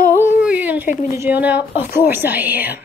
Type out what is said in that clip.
Oh, you're gonna take me to jail now? Of course I am.